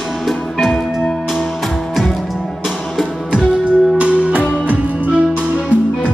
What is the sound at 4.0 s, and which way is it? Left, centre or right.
Music, right.